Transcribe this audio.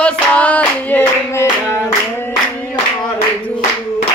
साल ये मेरी। आरज़ू।